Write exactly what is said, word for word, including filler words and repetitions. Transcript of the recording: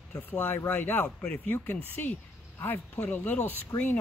to fly right out. But if you can see, I've put a little screen.